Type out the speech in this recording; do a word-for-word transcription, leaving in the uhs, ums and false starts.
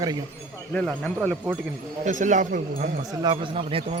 இல்லை இல்லை, நம்பர் அதில் போட்டுக்கணும். செல் ஆஃப். ஆமாம், செல் ஆஃபீஸ்னா நேற்று.